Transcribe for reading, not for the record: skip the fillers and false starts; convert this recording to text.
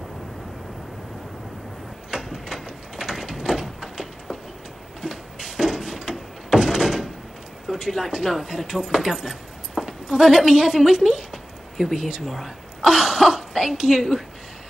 Thought you'd like to know I've had a talk with the governor. Oh, they'll let me have him with me? He'll be here tomorrow. Oh, thank you.